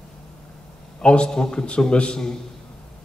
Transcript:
Ausdrucken zu müssen.